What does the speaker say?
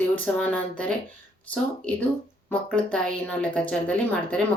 ದೇವ್ರ ಸಮಾನ ಅಂತಾರೆ. ಸೊ ಇದು ಮಕ್ಕಳ ತಾಯಿ ಅನ್ನೋ ಲೆಕ್ಕಾಚಾರದಲ್ಲಿ ಮಾಡ್ತಾರೆ.